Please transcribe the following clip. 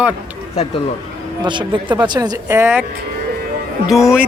চারটা লট। দর্শক দেখতে পাচ্ছেন এই যে 1 2।